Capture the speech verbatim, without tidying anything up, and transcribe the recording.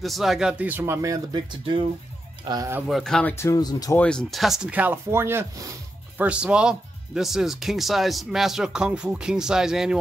This is I got these from my man, The Big To Do, uh, over at Comic Tunes and Toys in Tustin, California. First of all, this is King Size Master of Kung Fu King Size Annual.